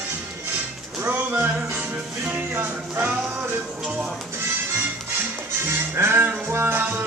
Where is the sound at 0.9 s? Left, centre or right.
Right.